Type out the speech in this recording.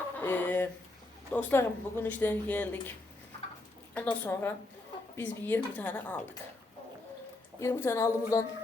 Dostlarım, bugün işte geldik. Ondan sonra biz bir 20 tane aldık. 20 tane aldığımızdan.